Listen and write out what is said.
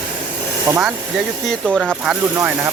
ประมาณเหลืออยู่4ตัวนะครับผานรุ่นน้อยนะครับ